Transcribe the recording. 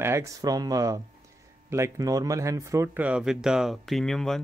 Eggs from like normal Henfruit with the premium one.